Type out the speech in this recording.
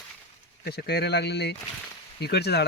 कसे कैरे लागलेले आहे. इकडच्या झाडा.